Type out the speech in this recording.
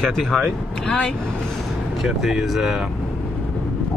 Kathy, hi. Hi. Kathy is a